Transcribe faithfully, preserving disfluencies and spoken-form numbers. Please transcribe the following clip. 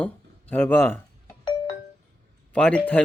잘 봐. Party time.